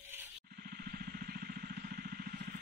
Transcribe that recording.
(no speech)